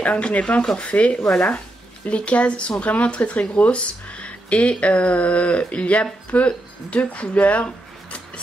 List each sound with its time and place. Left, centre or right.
0.0 s speech: left